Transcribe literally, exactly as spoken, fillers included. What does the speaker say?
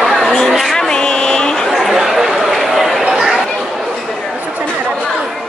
Uwi na kami.